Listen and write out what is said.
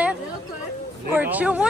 Curtiu muito?